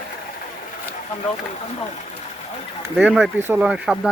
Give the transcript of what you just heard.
দেখেন ভাই, পিছল অনেক সাবধান।